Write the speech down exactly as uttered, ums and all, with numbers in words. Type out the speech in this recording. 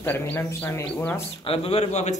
Terminem, przynajmniej u nas. Ale Burberry była.